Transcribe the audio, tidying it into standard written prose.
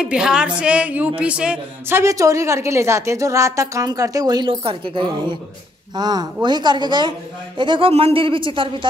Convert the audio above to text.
बिहार से, यूपी से सब ये चोरी करके ले जाते हैं। जो रात तक काम करते वही लोग करके गए हैं ये। हाँ, वही करके गए। ये देखो मंदिर भी चितर बितर।